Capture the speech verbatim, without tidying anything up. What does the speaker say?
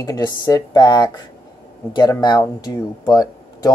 You can just sit back and get a Mountain Dew, but don't.